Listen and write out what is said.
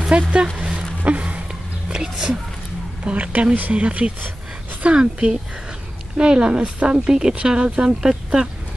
Aspetta. Fritz. Porca miseria, Fritz. Stampi. Lei la mia Stampi che c'ha la zampetta.